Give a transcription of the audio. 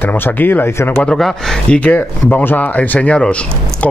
Tenemos aquí la edición en 4K y que vamos a enseñaros.